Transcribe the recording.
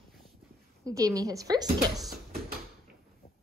He gave me his first kiss.